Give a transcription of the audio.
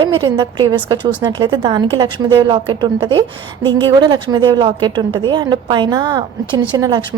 మీరు ఇందాక ప్రీవియస్గా చూసినట్లయితే దానికి లక్ష్మీదేవి లాకెట్ ఉంటుంది, దీనికి కూడా లక్ష్మీదేవి లాకెట్ ఉంటుంది. అండ్ పైన చిన్న చిన్న లక్ష్మీ.